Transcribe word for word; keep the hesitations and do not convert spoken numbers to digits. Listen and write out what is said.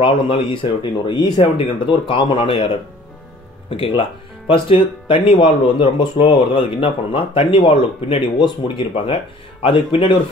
ப்ராப்ளம்னாலும் இ seventeen வரும். இ செவன்டீன்ன்றது ஒரு காமனான எரர், ஓகேங்களா? ஃபஸ்ட்டு தண்ணி வால்வு வந்து ரொம்ப ஸ்லோவாக வருதுன்னா அதுக்கு என்ன பண்ணணும்னா, தண்ணி வால்வுக்கு பின்னாடி ஓஸ் முடிக்கிருப்பாங்க, அதுக்கு பின்னாடி ஒரு